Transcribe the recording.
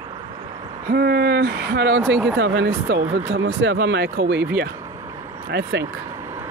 I don't think it have any stove. It must have a microwave, yeah. I think.